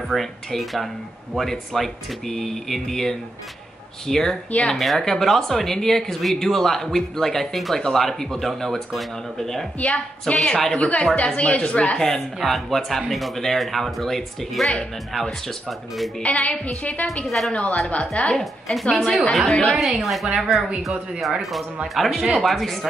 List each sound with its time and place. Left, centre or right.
0.1 s speech: centre
4.5 s a woman's voice: left
4.7 s speech: centre
9.8 s a woman's voice: left
12.4 s speech: centre
16.2 s a woman's voice: left
17.0 s speech: centre
18.1 s a woman's voice: left
18.4 s speech: centre